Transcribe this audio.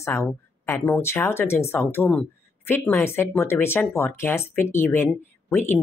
เสาร์ 8 โมงเช้าจนถึง 2 ทุ่ม Fit Mindset Motivation Podcast Fit Event with.